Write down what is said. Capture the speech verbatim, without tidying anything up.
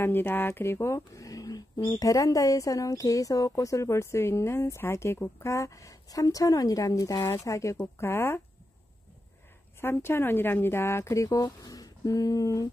합니다. 그리고 음, 베란다에서는 계속 꽃을 볼 수 있는 사계국화 삼천 원이랍니다. 사계국화 삼천 원이랍니다. 그리고 음,